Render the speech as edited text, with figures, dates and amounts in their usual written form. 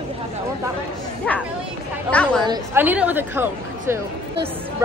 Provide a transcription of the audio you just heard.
I want that one. Yeah. That one. I need it with a Coke too. This.